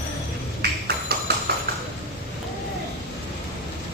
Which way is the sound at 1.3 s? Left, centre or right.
Right.